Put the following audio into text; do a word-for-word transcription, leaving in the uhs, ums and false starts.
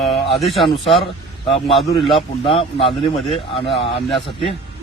आदेशानुसार अ, माधुरीला पुन्हा नांदणीमध्ये आण- आणण्यासाठी.